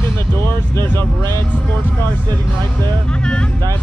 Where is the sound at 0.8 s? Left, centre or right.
Left.